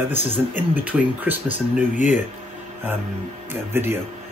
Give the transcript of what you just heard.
This is an in-between Christmas and New Year video.